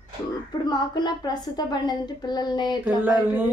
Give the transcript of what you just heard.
ఇప్పుడు మాకున్న ప్రస్తుత బండి అంటే పిల్లల్ని.